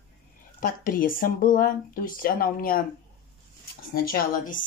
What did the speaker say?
Под прессом была. То есть она у меня сначала висела.